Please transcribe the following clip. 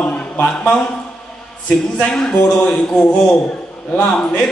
Bác Mông xứng danh bộ đội Cụ Hồ làm nên.